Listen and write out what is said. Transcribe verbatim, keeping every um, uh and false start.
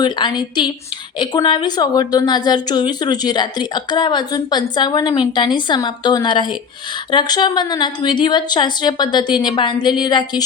होईल आणि ती एकोणावीस ऑगस्ट दोन हजार चोवीस रोजी रात्री अकरा वाजून पंचावन्न मिनिटांनी समाप्त होणार आहे. रक्षाबंधनात विधिवत शास्त्रीय पद्धतीने बांधलेली राखी.